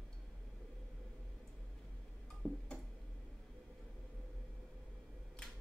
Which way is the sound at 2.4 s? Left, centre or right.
Centre.